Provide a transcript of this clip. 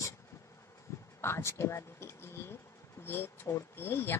5 के बाद देखिए एक, ये छोड़ के यहाँ।